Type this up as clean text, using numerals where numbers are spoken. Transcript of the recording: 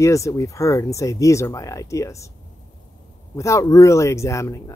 Ideas that we've heard and say, these are my ideas, without really examining them.